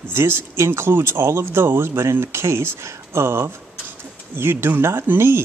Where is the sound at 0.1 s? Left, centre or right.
Right.